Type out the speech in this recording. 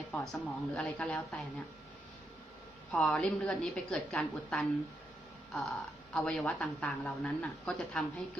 ปอดสมองหรืออะไรก็แล้วแต่เนี่ย พอลิ่มเลือดนี้ไปเกิดการอุดตัน อวัยวะต่างๆ เหล่านั้นน่ะก็จะทำให้เ